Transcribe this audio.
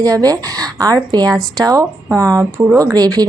যাবে আর পেঁয়াজটাও পুরো গ্রেভির।